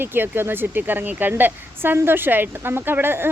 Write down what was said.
ഒക്കെ ഒന്ന് ചുറ്റിക്കറങ്ങി കണ്ട് സന്തോഷമായിട്ട് നമുക്കവിടെ.